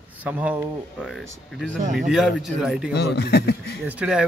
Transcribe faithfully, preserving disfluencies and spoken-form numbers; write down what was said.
Somehow uh, it is the media which is writing about this. Yesterday I.